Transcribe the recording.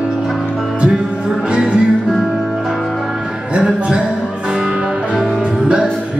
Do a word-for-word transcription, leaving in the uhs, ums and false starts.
To forgive you and a chance to let you.